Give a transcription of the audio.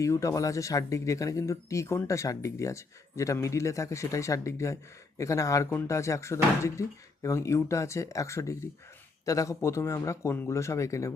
Yuta বলা আছে 60 degree, এখানে কিন্তু টি কোণটা 60 ডিগ্রি আছে, যেটা মিডিলে থাকে সেটাই 60 ডিগ্রি হয়। এখানে আর কোণটা আছে 110 ডিগ্রি এবং ইউটা আছে 100 ডিগ্রি। তা দেখো, প্রথমে আমরা কোণগুলো সব এঁকে নেব।